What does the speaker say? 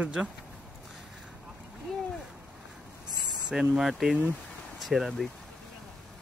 Saint Martin Chhera Dwip.